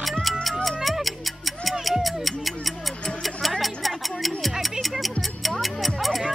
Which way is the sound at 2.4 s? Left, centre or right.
Centre.